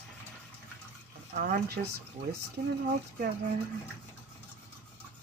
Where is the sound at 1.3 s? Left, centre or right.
Right.